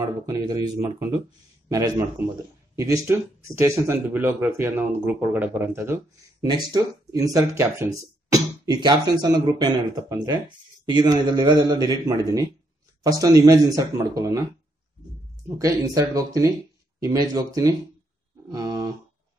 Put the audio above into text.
ಮಾಡಬೇಕು, ನೀವು ಇದನ್ನು ಯೂಸ್ ಮಾಡಿಕೊಂಡು ಮ್ಯಾನೇಜ್ ಮಾಡ್ಕೊಬೋದು. ಇದಿಷ್ಟು ಸಿಟೇಷನ್ಸ್ ಅಂಡ್ ಬಿಬ್ಲಿಯೋಗ್ರಫಿ ಅನ್ನೋ ಒಂದು ಗ್ರೂಪ್ ಒಳಗಡೆ ಬರೋಂಥದ್ದು. Next insert captions. ಈ ಕ್ಯಾಪ್ಷನ್ಸ್ ಅನ್ನೋ ಗ್ರೂಪ್ ಏನು ಹೇಳುತ್ತಪ್ಪ ಅಂದರೆ, ಈಗ ನಾನು ಇದರಲ್ಲಿ ಇರೋದೆಲ್ಲ ಡಿಲೀಟ್ ಮಾಡಿದ್ದೀನಿ. ಫಸ್ಟ್ ಒಂದು ಇಮೇಜ್ ಇನ್ಸರ್ಟ್ ಮಾಡ್ಕೊಳ್ಳೋಣ. ಓಕೆ, ಇನ್ಸರ್ಟ್ಗೆ ಹೋಗ್ತೀನಿ, ಇಮೇಜ್ಗೆ ಹೋಗ್ತೀನಿ.